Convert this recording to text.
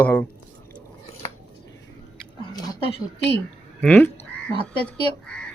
ভালো। ভাতটা সত্যি। হুম। ভাতটা আজকে।